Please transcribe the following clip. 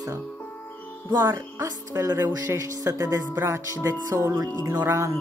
Doar astfel reușești să te dezbraci de țolul ignoranței.